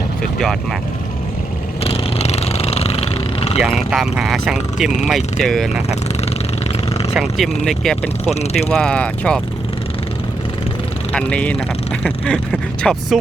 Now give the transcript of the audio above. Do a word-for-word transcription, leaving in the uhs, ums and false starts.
สุดยอดมาก ยังตามหาช่างจิ้มไม่เจอนะครับ ช่างจิ้มในแกเป็นคนที่ว่าชอบ อันนี้นะครับ ชอบซุ